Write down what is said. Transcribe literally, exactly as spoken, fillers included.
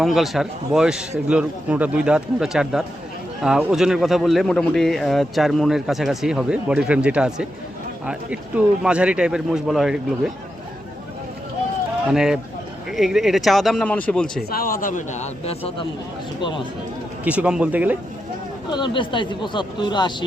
মঙ্গল সার। বয়স এগুলোর কোনোটা দুই দাঁত, কোনোটা চার দাঁত। আহ, ওজনের কথা বললে মোটামুটি আহ, চার মনের কাছাকাছি হবে বডি ফ্রেম যেটা আছে। আর একটু মাঝারি টাইপের মোষ বলা হয় এগুলোকে। মানে এ- এটা চাওয়া দাম না মানুষে বলছে? চাওয়া দাম এটা, আর বেচা দাম কিছু কম আছে। কিছু কম বলতে গেলে? বেচতাইছি পঁচাত্তর আশি।